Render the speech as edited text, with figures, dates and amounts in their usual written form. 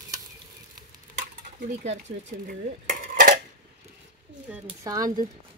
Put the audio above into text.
புளி கரைச்சி வச்சுருந்தது சாந்து.